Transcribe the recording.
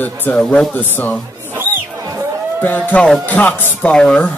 That wrote this song. Band called Cock Sparrer.